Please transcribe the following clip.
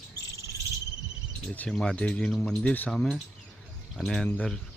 એ છે મહાદેવજીનું મંદિર સામે અને અંદર.